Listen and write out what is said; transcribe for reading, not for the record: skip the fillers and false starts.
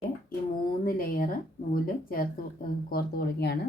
ഈ 3 ലെയർ നൂല് ചേർത്ത് കോർത്ത് കൊടുക്കുകയാണ്.